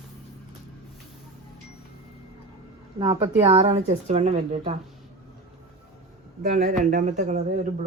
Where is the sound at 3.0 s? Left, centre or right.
Centre.